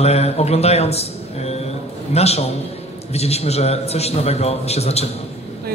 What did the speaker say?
Ale oglądając naszą, widzieliśmy, że coś nowego się zaczyna.